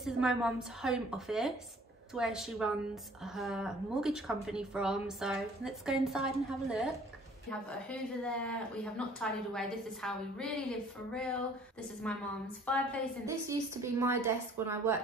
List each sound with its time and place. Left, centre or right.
0.0 s a woman's voice: centre
13.2 s a woman's voice: centre